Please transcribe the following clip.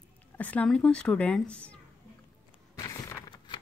अस्सलाम वालेकुम स्टूडेंट्स।